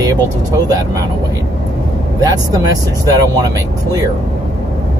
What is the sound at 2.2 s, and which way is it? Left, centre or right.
Speech, centre.